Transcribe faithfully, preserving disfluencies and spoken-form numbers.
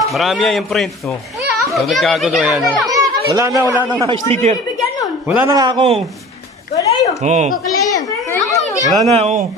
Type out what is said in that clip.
Marami yan yung print. Oh. So, nagkagulo yan. Oh. Wala na, wala na nga sticker. Wala na nga ako. Wala yun. Oh. Wala na, oh.